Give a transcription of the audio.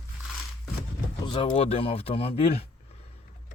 Заводимо автомобіль.